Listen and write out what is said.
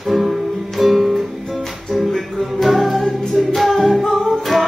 จะลืมความรักที่มาพบคว